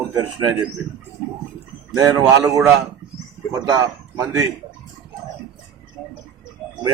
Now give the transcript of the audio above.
తెరిచినాయని చెప్పి నేను వాళ్ళు కూడా కొంతమంది.